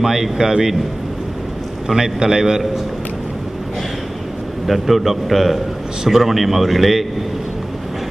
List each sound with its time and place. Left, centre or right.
0.0 s a man's voice: centre
2.0 s a man's voice: centre
4.6 s a man's voice: centre